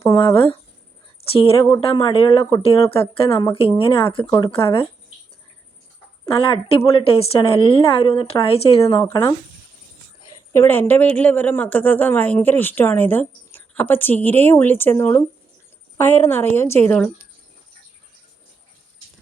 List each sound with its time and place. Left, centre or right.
0.0 s a woman's voice: centre
6.2 s a woman's voice: left
8.8 s speech: centre
10.5 s speech: centre